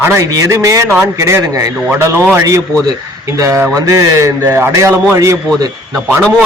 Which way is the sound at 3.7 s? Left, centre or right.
Right.